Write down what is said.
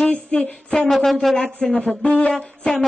Siamo contro la xenofobia, siamo